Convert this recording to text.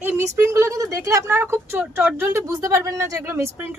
এই মিসপ্রিন্টগুলো কিন্তু দেখলে আপনারা খুব চটজলদি বুঝতে পারবেন না যে এগুলো মিসপ্রিন্ট।